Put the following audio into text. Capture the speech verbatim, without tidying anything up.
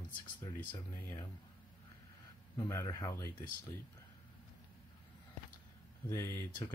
six thirty-seven A M, no matter how late they sleep. They took